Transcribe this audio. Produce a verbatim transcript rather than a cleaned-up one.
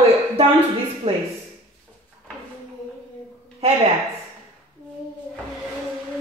Down to this place. Herbert.